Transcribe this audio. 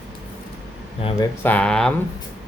Wave 3